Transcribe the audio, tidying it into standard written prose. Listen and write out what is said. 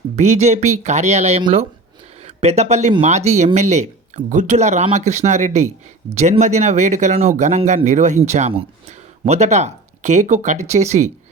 BJP కార్యాలయంలో పెద్దపల్లి మాజీ MLA Gujjula Ramakrishna Reddy జన్మదిన వేడుకలను ఘనంగా నిర్వహించాము. మొదట కేకు కట్ చేసి.